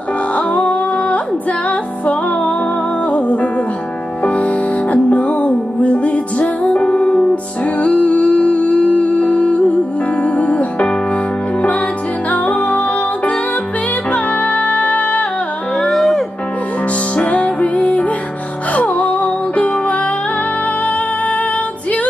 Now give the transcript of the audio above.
On that fall, and no religion too. Imagine all the people sharing all the world. You.